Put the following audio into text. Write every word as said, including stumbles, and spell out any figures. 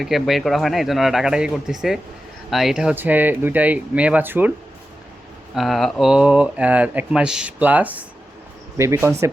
বের করা হয় না, এই জন্য ওরা ডাকাডাকি করতেছে। এটা হচ্ছে দুইটাই মেয়ে বাছুর, ও এক মাস plus baby concept.